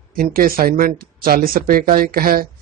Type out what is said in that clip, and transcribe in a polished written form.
इनके असाइनमेंट 40 रुपए का एक है।